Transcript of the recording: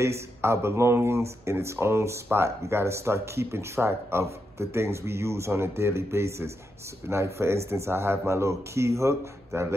Place our belongings in its own spot. We got to start keeping track of the things we use on a daily basis. So, like for instance, I have my little key hook that